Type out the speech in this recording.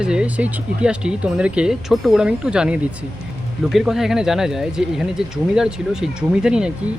যে সেই ইতিহাসটি তোমাদেরকে ছোট্ট করে আমি একটু জানিয়ে দিচ্ছি। লোকের কথা এখানে জানা যায় যে এখানে যে জমিদার ছিল সেই জমিদারই নাকি